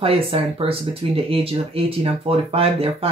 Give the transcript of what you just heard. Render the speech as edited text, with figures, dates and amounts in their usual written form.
Fire sign person between the ages of 18 and 45. Their